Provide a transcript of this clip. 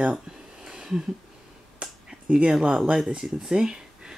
Out. You get a lot of light, as you can see.